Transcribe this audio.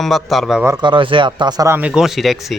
নম্বর তার ব্যবহার করা হয়েছে। আর তাছাড়া আমি ঘষি রাখছি।